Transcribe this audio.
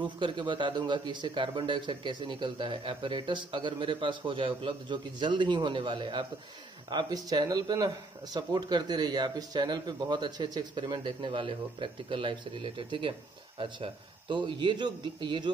Proof करके बता दूंगा कि इससे कार्बन डाइऑक्साइड कैसे निकलता है। एपरेटस अगर मेरे पास हो जाए उपलब्ध, जो कि जल्द ही होने वाले हैं। आप इस चैनल पे ना सपोर्ट करते रहिए, आप इस चैनल पे बहुत अच्छे अच्छे एक्सपेरिमेंट देखने वाले हो प्रैक्टिकल लाइफ से रिलेटेड, ठीक है। अच्छा, तो ये जो